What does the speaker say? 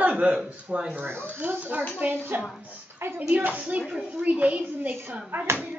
Are those flying around? Those are phantoms. If you don't sleep for 3 days, then they come.